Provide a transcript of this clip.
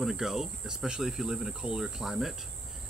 Want to go, especially if you live in a colder climate.